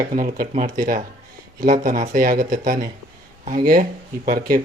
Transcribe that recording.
ಚಾಕುನಲ್ಲಿ cut ಮಾಡ್ತೀರಾ? ಇಲ್ಲ ತಾನೆ, ಅಸಹ್ಯ ಆಗುತ್ತೆ ತಾನೆ. ಹಾಗೆ ಈ ಪೊರಕೆ.